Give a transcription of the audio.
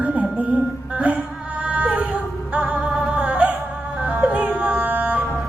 แบบนี้ เลียม เลียม